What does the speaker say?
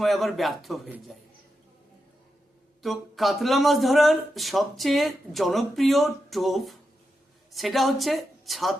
আবার ব্যর্থ হয়ে যায়। তো কাতলা মাছ ধরার সবচেয়ে জনপ্রিয় টোপ সেটা হচ্ছে ছাতা।